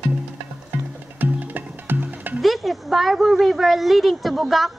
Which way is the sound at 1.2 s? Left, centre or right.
Right.